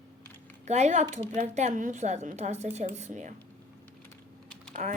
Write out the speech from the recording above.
Galiba toprakta yapmamız lazım. Taşta çalışmıyor.